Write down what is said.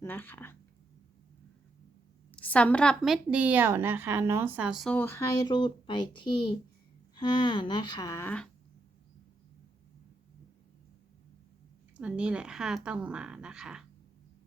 นะคะ สำหรับเม็ดเดียวนะคะ น้องสาวโซ่ให้รูดไปที่ 5 นะคะ อันนี้แหละ 5 ต้องมานะคะ